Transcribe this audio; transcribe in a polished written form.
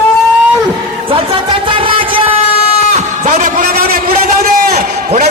चल चल चल चल राजा, जाऊ दे पुढे, जाऊ दे पुढे, जाऊ दे पुढे.